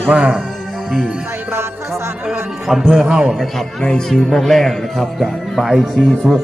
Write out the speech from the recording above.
มาที่ อำเภอเฮ้านะครับ ใน4 โมงแลงนะครับ จะบายศรีสู่